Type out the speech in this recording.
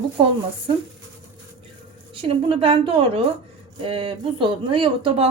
Olmasın. Şimdi bunu ben doğru buzdolabına ya da.